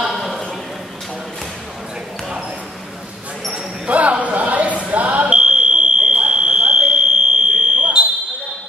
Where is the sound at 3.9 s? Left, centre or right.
Right.